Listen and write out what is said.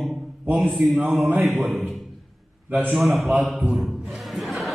Pomislim na ono najgore, da će ona platiti turu.